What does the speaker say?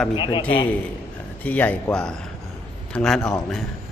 มีพื้นที่ ที่ใหญ่กว่า ทางด้านออกนะฮะ